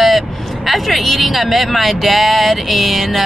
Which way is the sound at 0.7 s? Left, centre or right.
Centre.